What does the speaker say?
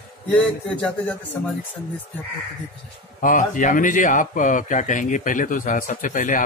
ये एक जाते जाते सामाजिक संदेश भी आप लोग को देकर। हाँ यामिनी जी, आप क्या कहेंगे? पहले तो सबसे पहले।